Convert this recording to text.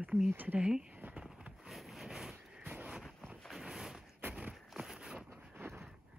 With me today.